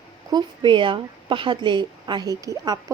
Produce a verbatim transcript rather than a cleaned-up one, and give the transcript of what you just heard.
खूप वेळा पाहिले आहे की आपण.